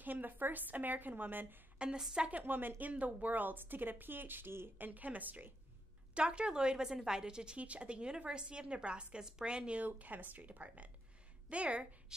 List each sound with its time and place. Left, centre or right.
0.0 s a woman's voice: right
2.0 s a woman's voice: centre
2.2 s a woman's voice: right
2.8 s a woman's voice: right
4.7 s a woman's voice: right
6.1 s a woman's voice: right
7.5 s a woman's voice: right
9.8 s a woman's voice: right